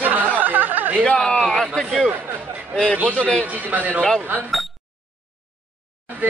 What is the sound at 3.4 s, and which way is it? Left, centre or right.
Speech, right.